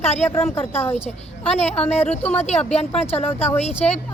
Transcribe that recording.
કાર્યક્રમ કરતા હોય છે અને અમે ઋતુમતી અભિયાન પણ ચલાવતા હોઈએ છીએ.